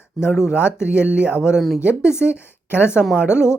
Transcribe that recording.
ನಡುರಾತ್ರಿಯಲ್ಲಿ ಅವರನ್ನು ಎಬ್ಬಿಸಿ ಕೆಲಸ ಮಾಡಲು.